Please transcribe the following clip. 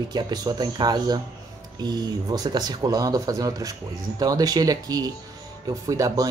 Que a pessoa tá em casa e você tá circulando, fazendo outras coisas. Então eu deixei ele aqui, eu fui dar banho.